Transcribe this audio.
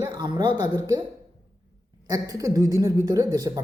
আমরাও তাদেরকে 1 থেকে 2 দিনের ভিতরে দেশে।